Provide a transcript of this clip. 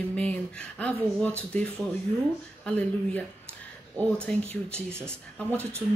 Amen. I have a word today for you. Hallelujah. Oh, thank you, Jesus. I want you to